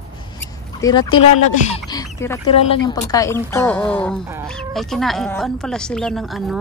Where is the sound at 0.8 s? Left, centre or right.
Centre.